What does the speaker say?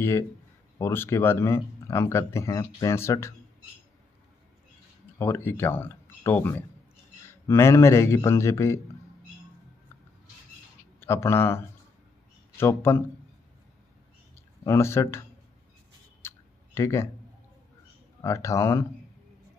ये। और उसके बाद में हम करते हैं 65 और 51 टॉप में। मेन में रहेगी पंजे पे अपना 54, 59, ठीक है, 58।